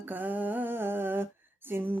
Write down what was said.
Sindhu.